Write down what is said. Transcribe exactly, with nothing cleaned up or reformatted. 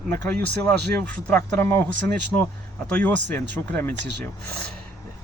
На краю села жив, що трактора мав гусеничного, а то його син, що в Кременці жив.